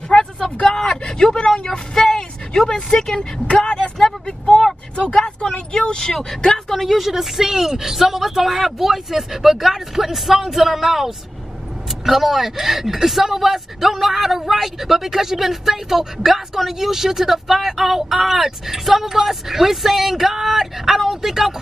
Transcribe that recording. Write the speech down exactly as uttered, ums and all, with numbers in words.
Presence of God. You've been on your face. You've been seeking God as never before. So God's gonna use you. God's gonna use you to sing. Some of us don't have voices, but God is putting songs in our mouths. Come on. Some of us don't know how to write, but because you've been faithful, God's gonna use you to defy all odds. Some of us, we're saying, God, I don't think I'm